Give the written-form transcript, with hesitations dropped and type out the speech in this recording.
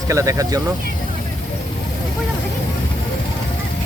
খেলা দেখার জন্য।